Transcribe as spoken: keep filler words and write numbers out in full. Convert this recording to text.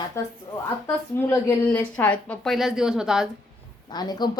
आताच आत्ताच मुलं गेलेले आहेत शाळेत, प- पहिलाच दिवस होता आज. आणि कंप.